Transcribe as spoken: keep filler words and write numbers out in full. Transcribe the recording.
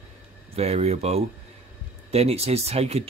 variable. Then it says take a